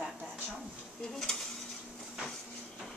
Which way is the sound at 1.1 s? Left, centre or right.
Centre.